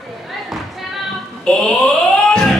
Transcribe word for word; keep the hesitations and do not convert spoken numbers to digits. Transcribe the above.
哦。